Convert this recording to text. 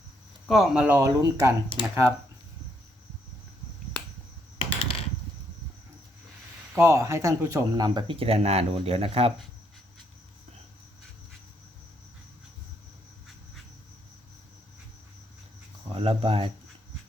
ก็มารอลุ้นกันนะครับ ก็ให้ท่านผู้ชมนำไปพิจารณาดูเดี๋ยวนะครับ ขอระบาย